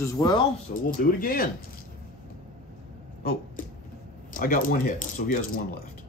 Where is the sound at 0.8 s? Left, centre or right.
Left.